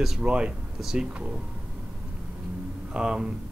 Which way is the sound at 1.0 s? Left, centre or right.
Centre.